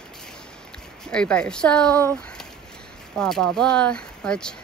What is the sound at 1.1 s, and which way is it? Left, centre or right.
Speech, centre.